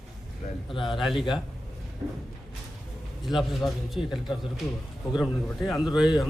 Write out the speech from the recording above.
ర్యాలీగా జిల్లా పరిషత్ ఆఫీస్ నుంచి కలెక్టర్ ఆఫీస్ వరకు ప్రోగ్రామ్ ఉంది కాబట్టి అందరూ.